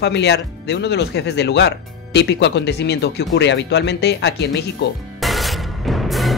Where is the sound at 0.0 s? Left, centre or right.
Left.